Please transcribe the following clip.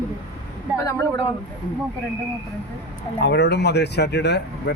ഇപ്പൊ നമ്മളിവിടെ വന്ന് മൂപ്പറുണ്ട്. അവരോടും മദേഴ്സ് ചാരിറ്റിയുടെ.